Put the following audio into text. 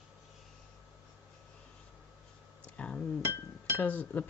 And because the